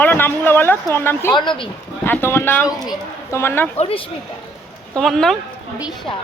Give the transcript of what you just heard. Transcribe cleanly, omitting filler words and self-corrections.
বলো নামগুলো বলো, তোমার নাম কি? অর্ণবী। আর তোমার নাম? সৌমি। তোমার নাম? অনুস্মিতা। তোমার নাম? দিশা।